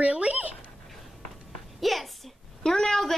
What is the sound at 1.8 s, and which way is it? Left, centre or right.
Speech, centre.